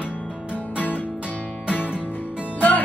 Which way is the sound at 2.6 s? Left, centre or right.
Left.